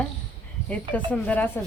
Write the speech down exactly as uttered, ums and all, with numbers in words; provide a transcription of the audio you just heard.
इतकं सुंदर असं.